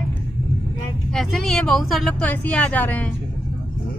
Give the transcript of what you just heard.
ऐसे नहीं है, बहुत सारे लोग तो ऐसे ही आ जा रहे हैं।